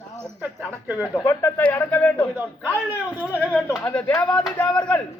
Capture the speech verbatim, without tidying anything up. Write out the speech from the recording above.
கொட்டத்தை அடக்க வேண்டும். கொட்டத்தை அடக்க வேண்டும். காலிலே வந்து விலக வேண்டும். அந்த தேவாதி தேவர்கள்.